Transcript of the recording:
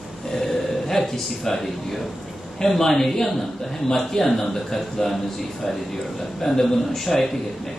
Herkes ifade ediyor. Hem manevi anlamda hem maddi anlamda katkılarınızı ifade ediyorlar. Ben de buna şahitlik etmek.